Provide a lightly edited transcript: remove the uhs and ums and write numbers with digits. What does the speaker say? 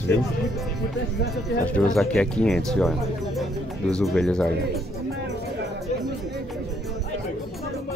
Viu? As duas aqui é 500, viu? Duas ovelhas aí.